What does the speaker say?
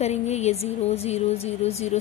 करेंगे, ये 0 0 0 0।